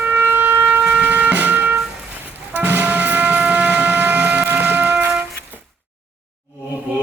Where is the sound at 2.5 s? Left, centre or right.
Right.